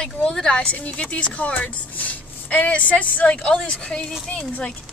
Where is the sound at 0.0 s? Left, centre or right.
Centre.